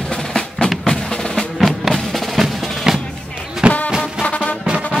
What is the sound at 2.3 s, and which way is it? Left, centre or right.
Percussion, centre.